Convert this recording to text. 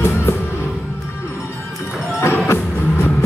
(no speech)